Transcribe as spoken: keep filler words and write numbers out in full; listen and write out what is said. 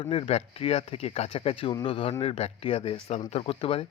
ধরনের ব্যাকটেরিয়া থেকে কাছাকাছি অন্য ধরনের ব্যাকটেরিয়াতে স্থানান্তর করতে পারে।